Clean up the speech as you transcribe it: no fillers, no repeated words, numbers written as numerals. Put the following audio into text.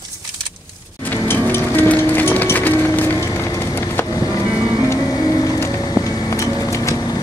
(no speech)